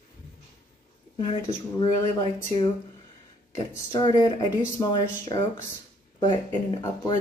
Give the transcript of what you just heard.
And I just really like to get started. I do smaller strokes, but in an upward